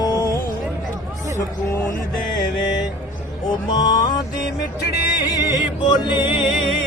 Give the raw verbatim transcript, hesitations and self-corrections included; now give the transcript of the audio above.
سکون دیوے او ماں دی مٹھڑی بولی۔